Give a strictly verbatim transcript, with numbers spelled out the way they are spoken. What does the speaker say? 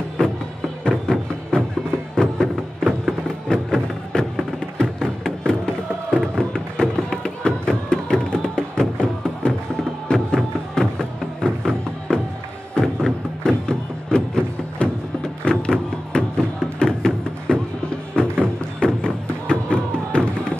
(no speech)